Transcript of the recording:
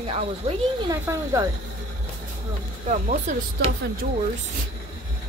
I was waiting and I finally got it. Got most of the stuff in drawers.